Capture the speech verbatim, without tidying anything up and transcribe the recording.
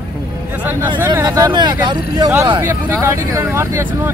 ये सब नशे में है, दारू दारू पिए हुआ है, पूरी गाड़ी की मार दिया।